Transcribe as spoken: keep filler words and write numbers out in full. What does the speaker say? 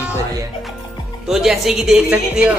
करी है। तो जैसे कि देख सकते हो।